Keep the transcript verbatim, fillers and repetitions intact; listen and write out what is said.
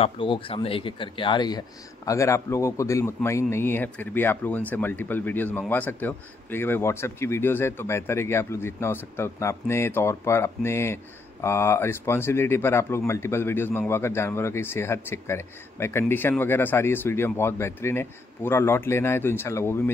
आप लोगों के सामने एक एक करके आ रही है। अगर आप लोगों को दिल मुतमईन नहीं है फिर भी आप लोग उनसे मल्टीपल वीडियोस मंगवा सकते हो, क्योंकि भाई व्हाट्सएप की वीडियोस है तो बेहतर है कि आप लोग जितना हो सकता है उतना अपने तौर पर अपने रिस्पॉन्सिबिलिटी पर आप लोग मल्टीपल वीडियोस मंगवा कर जानवरों की सेहत चेक करें। भाई कंडीशन वगैरह सारी इस वीडियो में बहुत बेहतरीन है। पूरा लॉट लेना है तो इंशाल्लाह वो भी मिल।